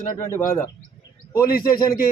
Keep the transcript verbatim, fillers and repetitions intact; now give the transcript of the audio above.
బాధ పోలీస్ స్టేషన్కి.